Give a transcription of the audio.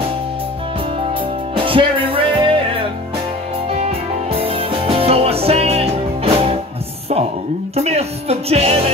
Cherry red. So I sang a song to Mr. Jimmy.